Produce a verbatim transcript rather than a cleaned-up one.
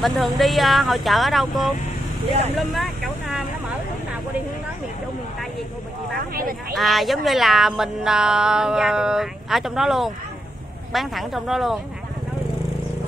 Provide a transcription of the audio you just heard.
Bình thường đi uh, hội chợ ở đâu cô? Đi Đồng Lâm á, chỗ nào nó mở hướng nào cô đi hướng đó, miền Trung miền Tây gì cô mình chị bán. À giống như là mình uh, ở trong đó luôn, bán thẳng trong đó luôn.